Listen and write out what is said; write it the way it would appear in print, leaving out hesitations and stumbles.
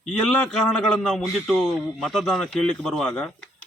ಈ ಎಲ್ಲ ಕಾರಣಗಳನ್ನು ನಾವು ಮುಂದಿಟ್ಟು ಮತದಾನ ಕೇಳಲಿಕ್ಕೆ ಬರುವಾಗ.